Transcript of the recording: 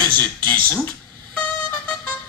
Is it decent?